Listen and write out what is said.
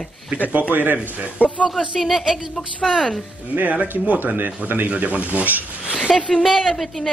Πικυπόκο, ηρέμησε. Ο Φόκος είναι Xbox fan. Ναι, αλλά κοιμότανε όταν έγινε ο διαγωνισμός. Εφημέρευε την.